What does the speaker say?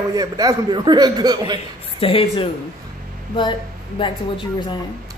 One yet, but that's gonna be a real good one. Stay tuned. But back to what you were saying.